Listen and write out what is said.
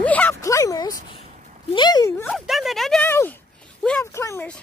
We have climbers. No, no, no, no, no. We have climbers.